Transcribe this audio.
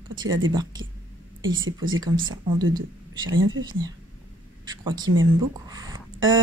Quand il a débarqué et il s'est posé comme ça, en deux-deux. J'ai rien vu venir. Je crois qu'il m'aime beaucoup.